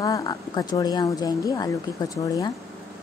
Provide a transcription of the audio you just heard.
कचौड़ियाँ हो जाएंगी, आलू की कचौड़ियाँ।